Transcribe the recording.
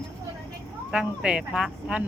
ตั้งแต่พระท่าน